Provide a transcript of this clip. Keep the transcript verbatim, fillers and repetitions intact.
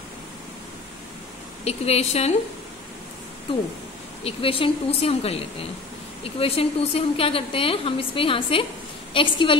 Equation two, equation two से हम कर लेते हैं। इक्वेशन टू से हम क्या करते हैं, हम इसमें यहाँ से x की वैल्यू।